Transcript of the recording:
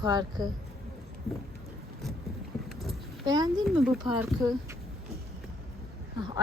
Parkı. Beğendin mi bu parkı?